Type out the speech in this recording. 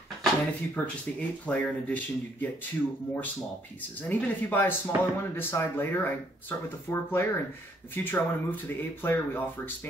And if you purchase the 8-player in addition, you'd get 2 more small pieces. And even if you buy a smaller one and decide later, I start with the 4-player, and in the future I want to move to the 8-player, we offer expansion.